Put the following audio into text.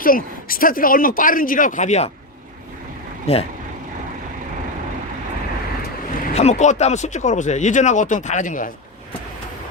스타트가 얼마나 빠른지가 갑이야. 예. 한번 껐다 한번 슬쩍 걸어보세요. 예전하고 어떤 달라진 거야.